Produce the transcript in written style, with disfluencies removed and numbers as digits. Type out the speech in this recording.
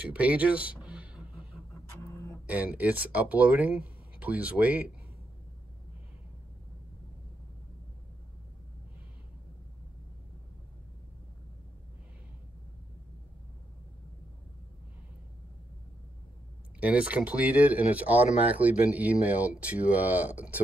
Two pages, and it's uploading. Please wait. And it's completed, and it's automatically been emailed to